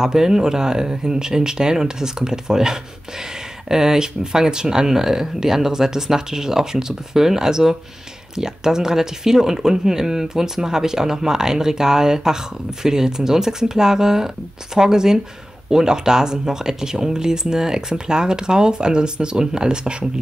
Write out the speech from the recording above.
Oder hinstellen und das ist komplett voll. Ich fange jetzt schon an, die andere Seite des Nachttisches auch schon zu befüllen. Also ja, da sind relativ viele und unten im Wohnzimmer habe ich auch nochmal ein Regalfach für die Rezensionsexemplare vorgesehen. Und auch da sind noch etliche ungelesene Exemplare drauf. Ansonsten ist unten alles, was schon